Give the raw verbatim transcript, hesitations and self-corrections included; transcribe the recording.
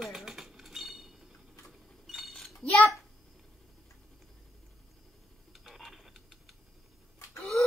Yep.